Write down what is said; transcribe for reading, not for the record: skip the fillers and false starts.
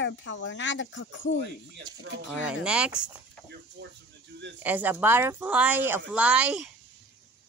Caterpillar, not a cocoon. Alright, next is a butterfly, a fly.